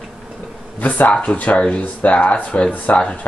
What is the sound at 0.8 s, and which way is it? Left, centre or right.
Speech, left.